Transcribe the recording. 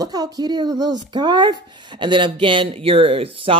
Look how cute he is with a little scarf. And then again, your